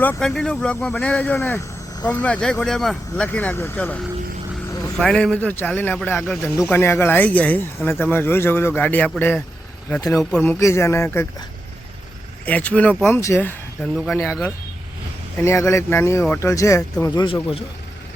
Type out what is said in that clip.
Blog continue બ્લોગમાં બને રહેજો ને કોમેન્ટમાં જય ખોડિયારમાં લખી નાખજો. ચલો, ફાઇનલ મિત્રો, ચાલીને આપણે આગળ ધંધુકાની આગળ આવી ગયા છીએ અને તમે જોઈ શકો છો, ગાડી આપણે રથને ઉપર મૂકી છે અને કંઈક એચપીનો પંપ છે ધંધુકાની આગળ. એની આગળ એક નાની હોટલ છે, તમે જોઈ શકો છો.